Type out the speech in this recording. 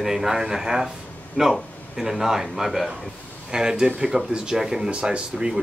In a 9.5, no, in a 9, my bad. And I did pick up this jacket in a size 3, which